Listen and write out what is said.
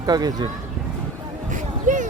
가게지.